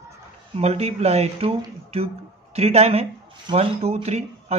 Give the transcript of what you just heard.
Multiply 2 2 3 time है, 1 2 3।